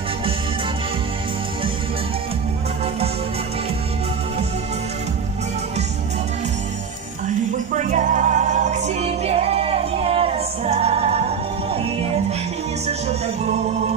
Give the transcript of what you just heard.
А любовь моя к тебе не растает, не зажжет огонь.